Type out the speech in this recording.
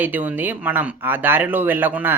అయితే ఉంది. మనం ఆ దారిలో వెళ్ళకుండా.